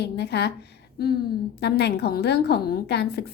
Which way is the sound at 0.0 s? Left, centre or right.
Left.